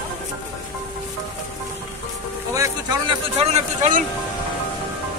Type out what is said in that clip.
সবাই একটু ছাড়ুন, একটু ছাড়ুন, একটু ছাড়ুন।